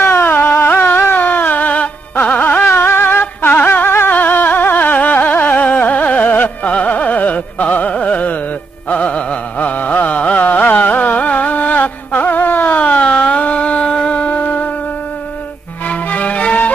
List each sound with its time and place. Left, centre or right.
0.0 s carnatic music: left
0.7 s music: left
2.6 s music: left
4.1 s music: left
8.9 s carnatic music: left
15.9 s music: left